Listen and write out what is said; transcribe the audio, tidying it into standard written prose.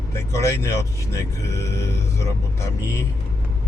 Tutaj kolejny odcinek z robotami.